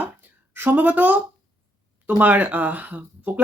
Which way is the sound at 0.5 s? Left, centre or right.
Right.